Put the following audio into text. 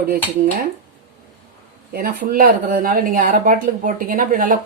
அப்படி வச்சுக்கோங்க. ஏன்னா ஃபுல்லாக இருக்கிறதுனால நீங்கள் அரை பாட்டிலுக்கு போட்டிங்கன்னா அப்படி நல்லா.